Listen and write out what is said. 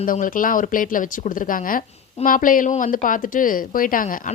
வந்தவங்களுக்கெல்லாம் ஒரு பிளேட்டில் வச்சு கொடுத்துருக்காங்க. மாப்பிள்ளைகளும் வந்து பார்த்துட்டு போயிட்டாங்க.